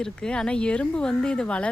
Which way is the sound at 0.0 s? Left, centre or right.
Centre.